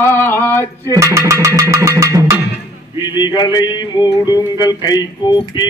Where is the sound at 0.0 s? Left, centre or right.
Left.